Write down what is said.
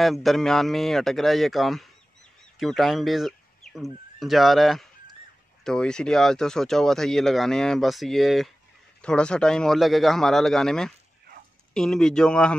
दरमियान में ही अटक रहा है ये काम, क्यों टाइम भी जा रहा है, तो इसीलिए आज तो सोचा हुआ था ये लगाने हैं। बस ये थोड़ा सा टाइम और लगेगा हमारा लगाने में। इन बीजों का।